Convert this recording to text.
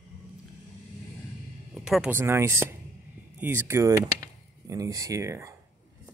The purple's nice. He's good, and he's here.